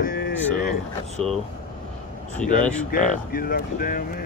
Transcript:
So see guys. Get it off your damn.